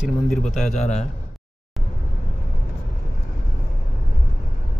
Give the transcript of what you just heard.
मंदिर बताया जा रहा है।